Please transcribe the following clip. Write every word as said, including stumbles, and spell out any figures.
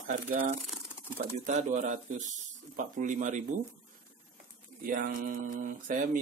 Harga empat juta dua ratus empat puluh lima ribu yang saya.